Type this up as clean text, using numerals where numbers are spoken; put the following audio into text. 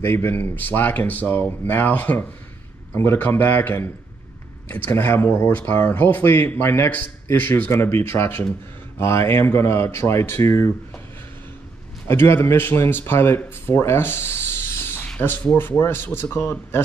They've been slacking, so now I'm gonna come back and it's gonna have more horsepower, and hopefully my next issue is gonna be traction. I am gonna try to, I do have the Michelin's Pilot 4S, S4, 4S, what's it called?